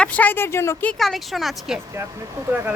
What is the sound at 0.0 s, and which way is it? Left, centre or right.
Speech, left.